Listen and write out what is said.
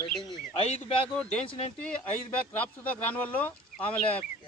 5 bag dense 90, 5 bag ಕ್ರಾಪ್ಸುದ ಗ್ರಾನ್ವಲ್ಲು, ಆಮೇಲೆ.